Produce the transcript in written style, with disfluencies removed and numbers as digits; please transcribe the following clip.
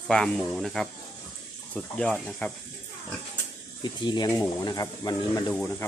ฟาร์มหมูนะครับ สุดยอดนะครับ วิธีเลี้ยงหมูนะครับ วันนี้มาดูนะครับ